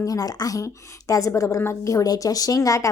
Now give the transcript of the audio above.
घेणार आहे. त्याचबरोबर मग घेवड्याच्या शेंगा.